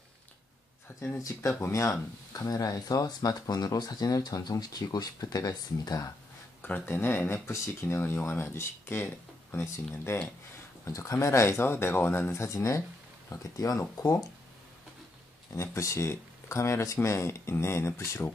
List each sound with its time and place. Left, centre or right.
1.3 s speech: left
1.7 s speech: left
6.6 s speech: left
15.5 s speech: left